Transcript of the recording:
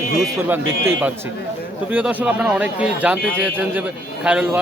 Huge পরিমাণ দেখতেই পাচ্ছি। তো প্রিয় দর্শক, আপনারা অনেকেই জানতে চেয়েছেন যে খায়রুল।